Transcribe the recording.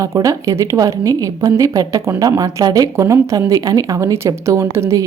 కూడా ఎదుటి వారిని ఇబ్బంది పెట్టకుండా మాట్లాడే గుణం తంది అని అవని చెప్తూ ఉంటుంది.